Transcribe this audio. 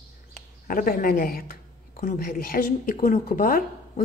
4 ملاعق يكونوا بهذا الحجم، يكونوا كبار.